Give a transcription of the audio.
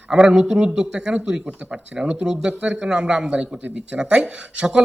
আমরা নতুন উদ্যোক্তা কেন তৈরি করতে পারছি না? নতুন উদ্যোক্তাদের কেন আমরা আমদানি করতে দিচ্ছি না? তাই সকল।